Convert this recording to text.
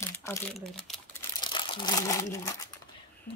No, I'll do it later.